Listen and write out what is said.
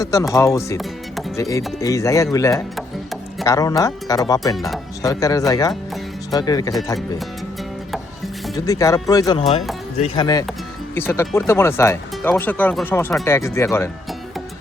সচেতন হওয়া উচিত যে এই এই জায়গাগুলা কারো না কারো বাপের না, সরকারের জায়গা সরকারের কাছে থাকবে। যদি কারো প্রয়োজন হয় যে এখানে কিছু একটা করতে মনে চায়, তো অবশ্যই করেন, কোনো সমস্যা না, ট্যাক্স দিয়ে করেন।